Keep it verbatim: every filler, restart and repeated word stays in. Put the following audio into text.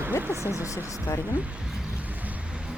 Дивитися з усіх сторін.